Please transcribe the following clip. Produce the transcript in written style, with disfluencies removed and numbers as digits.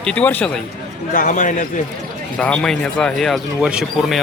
किती वर्षाचा आहे? 10 महिन्याचे. 10 महिन्याचा आहे, अजून वर्ष पूर्ण.